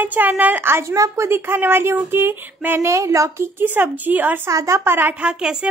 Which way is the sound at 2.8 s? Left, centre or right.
Right.